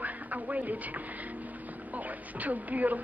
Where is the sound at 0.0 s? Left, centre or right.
Right.